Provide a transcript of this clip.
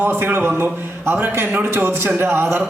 വാസികൾ വന്നു. അവരൊക്കെ എന്നോട് ചോദിച്ചു എന്റെ ആധാർ.